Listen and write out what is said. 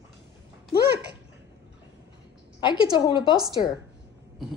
Look, I get to hold a Buster.